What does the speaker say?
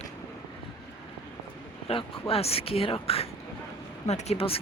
Rok łaski, rok Matki Boskiej.